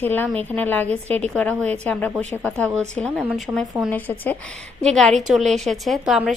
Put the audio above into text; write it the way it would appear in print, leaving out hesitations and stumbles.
এখানে luggage ready করা হয়েছে, আমরা বসে কথা বলছিলাম। এমন সময় ফোন এসেছে যে গাড়ি চলে এসেছে। তো আমরা